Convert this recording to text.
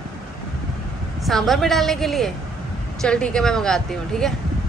सांभर में डालने के लिए? चल ठीक है, मैं मंगाती हूँ, ठीक है।